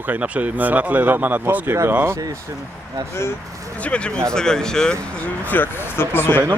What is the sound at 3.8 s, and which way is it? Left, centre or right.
Speech, centre.